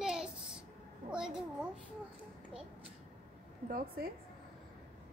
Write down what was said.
Dog says.